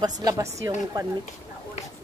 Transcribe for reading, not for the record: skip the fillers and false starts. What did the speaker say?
Labas-labas yung pan.